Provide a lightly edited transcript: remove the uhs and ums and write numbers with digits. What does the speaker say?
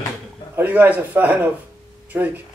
Are you guys a fan of Drake?